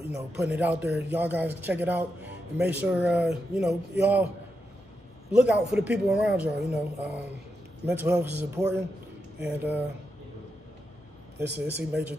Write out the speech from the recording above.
Putting it out there. Y'all guys check it out and make sure, y'all look out for the people around y'all. Mental health is important, and it's a major.